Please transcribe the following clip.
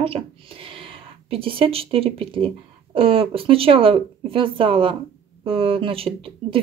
Пряжа. 54 петли. Сначала вязала, значит,